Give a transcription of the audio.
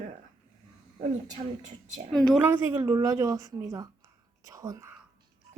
운이 참 좋지 않아. 노란색을 눌러주었습니다. 전화.